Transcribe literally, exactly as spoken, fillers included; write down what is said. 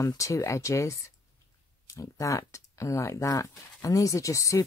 Um, two edges, like that and like that. And these are just super.